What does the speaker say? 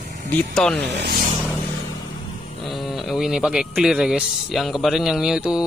Diton ya guys. Oh ini pakai clear ya guys. Yang kemarin yang Mio itu